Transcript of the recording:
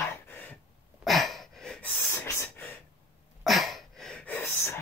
5, 6, 7.